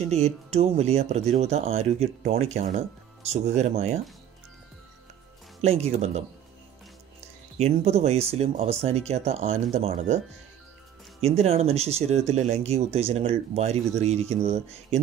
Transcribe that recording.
ഏറ്റവും വലിയ പ്രതിരോധ ആരോഗ്യ ടോണിക്കാണ് സുഖകരമായ ലൈംഗിക ബന്ധം. 80 വയസ്സിലും അവസാനിക്കാത്ത ആനന്ദമാണത്. എന്തിനാണ് മനുഷ്യ ശരീരത്തിലെ ലൈംഗിക ഉത്തേജനങ്ങൾ വാരി വിതറിയിരിക്കുന്നത്?